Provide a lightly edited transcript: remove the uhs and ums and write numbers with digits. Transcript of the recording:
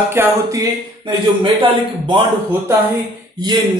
क्या होती है? नहीं, जो मेटालिक बॉन्ड होता है ये।